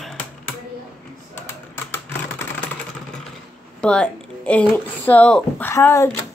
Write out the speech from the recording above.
But, and so how